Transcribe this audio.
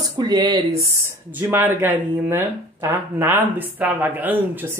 Colheres de margarina, tá? Nada extravagante, assim.